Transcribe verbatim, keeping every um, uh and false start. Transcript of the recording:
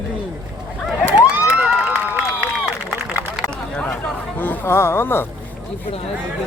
ആ വന്നോ.